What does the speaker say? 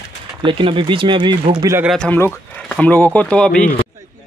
लेकिन अभी बीच में अभी भूख भी लग रहा था हम लोगों को, तो अभी।